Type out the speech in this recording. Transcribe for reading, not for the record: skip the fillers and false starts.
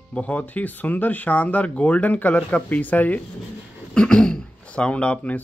बहुत ही सुंदर शानदार गोल्डन कलर का पीस है ये। साउंड आपने।